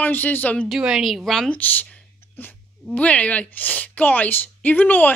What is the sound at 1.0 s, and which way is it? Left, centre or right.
Speech, centre.